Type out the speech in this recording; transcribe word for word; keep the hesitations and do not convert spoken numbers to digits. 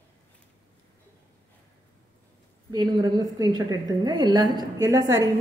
வேணுங்கிறவங்க ஸ்க்ரீன்ஷாட் எடுத்துங்க. எல்லா எல்லா சாரியுமே.